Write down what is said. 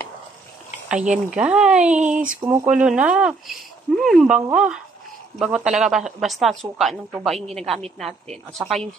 Ayan guys, kumukulo na. Bango. Bango talaga basta suka ng tuba yung ginagamit natin. At saka yung